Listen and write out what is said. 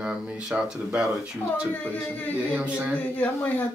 You know what I mean? Shout out to the battle that you took place in. Yeah, you know what I'm saying? Yeah, I might have.